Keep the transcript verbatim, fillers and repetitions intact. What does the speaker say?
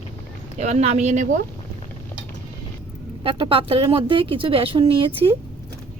এবার নামিয়ে নেব। একটা পাত্রের মধ্যে কিছু বেসন নিয়েছি।